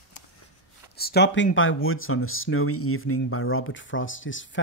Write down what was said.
Stopping by Woods on a Snowy Evening by Robert Frost is